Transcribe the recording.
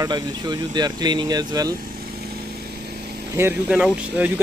I will show you they are cleaning as well. Here you can